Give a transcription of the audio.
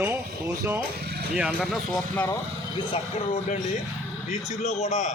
చూసాం, మీ అందరినీ చూస్తున్నారు. ఇది చక్కటి రోడ్డు అండి. బీచ్లో కూడా.